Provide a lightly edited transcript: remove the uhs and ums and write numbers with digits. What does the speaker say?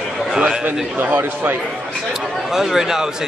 Who has been the hardest fight? Well, right now, I would say.